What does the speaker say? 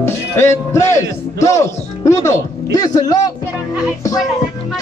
En 3, 2, 1, díselo.